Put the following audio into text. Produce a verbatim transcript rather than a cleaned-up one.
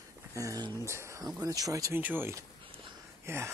And I'm gonna try to enjoy it. Yeah.